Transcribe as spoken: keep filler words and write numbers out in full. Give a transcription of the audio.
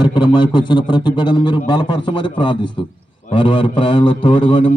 కార్యక్రమానికి వచ్చిన ప్రతి బిడ్డను మీరు బలపరచమని ప్రార్థిస్తూ, వారి వారి ప్రయాణంలో తోడుగా.